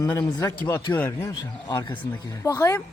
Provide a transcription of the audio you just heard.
Bunları mızrak gibi atıyorlar biliyor musun? Arkasındakileri. Bakayım.